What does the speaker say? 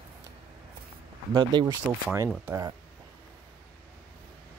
But they were still fine with that.